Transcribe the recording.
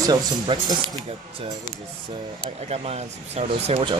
Ourselves some breakfast. We got, what is this? I got mine some sourdough sandwich.